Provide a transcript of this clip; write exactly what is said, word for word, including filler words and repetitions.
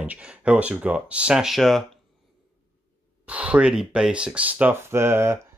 Who else we've got? Sasha. Pretty basic stuff there.